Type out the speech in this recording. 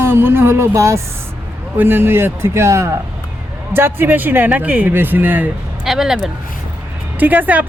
মনে হলো বাস অন্যান্য ইয়ার থেকে যাত্রী বেশি নেয় নাকি? যাত্রী বেশি নেয়। অ্যাভেলেবেল। ঠিক আছে।